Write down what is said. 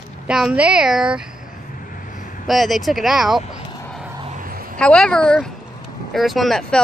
Down there, but they took it out. However, there was one that fell.